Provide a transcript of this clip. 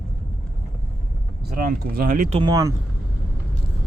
Зранку взагалі туман.